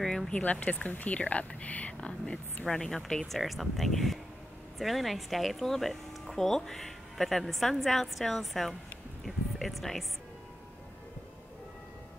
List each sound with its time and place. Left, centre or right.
0.3 s speech: left
2.6 s speech: centre